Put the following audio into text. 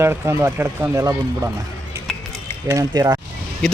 ಆಡ್ಕೊಂಡು ಆಟಾಡ್ಕೊಂಡು ಎಲ್ಲ ಬಂದ್ಬಿಡೋಣ. ಏನಂತೀರಾ? ಇದು.